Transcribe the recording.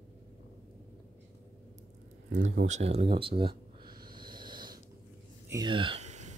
And of course, they got to the yeah.